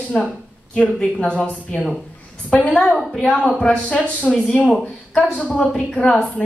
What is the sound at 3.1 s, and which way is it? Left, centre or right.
Speech, centre.